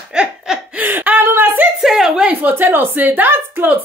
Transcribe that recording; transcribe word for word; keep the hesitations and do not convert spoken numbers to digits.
And una see tell where e for tell us say that cloth.